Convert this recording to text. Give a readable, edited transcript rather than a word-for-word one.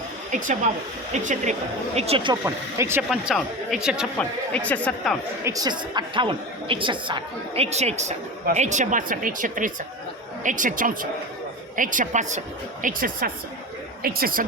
152, 153, 154, 155, 156, 157, 158, 160, 161, 162, 163, 164, 165, 166, 100.